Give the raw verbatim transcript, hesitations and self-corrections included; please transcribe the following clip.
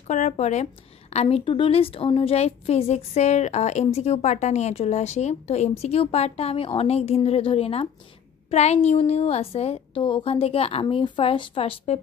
করার পরে আমি to do list অনুযায়ী ফিজিক্সের এমসিকিউ পার্টটা নিয়ে চলে আসি। তো এমসিকিউ পার্টটা আমি অনেক দিন ধরে ধরি না, প্রায় নিউ নিউ আছে। তো ওখান থেকে আমি ফার্স্ট ফার্স্ট।